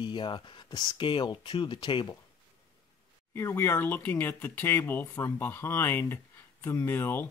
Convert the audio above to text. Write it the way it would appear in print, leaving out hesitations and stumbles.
The scale to the table. Here we are looking at the table from behind the mill.